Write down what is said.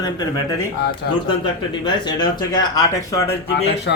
এমপের battery. দুর্দান্ত একটা device. এটা হচ্ছে গিয়ে 8 128 জিবি।